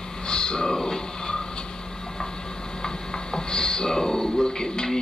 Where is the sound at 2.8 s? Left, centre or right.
Centre.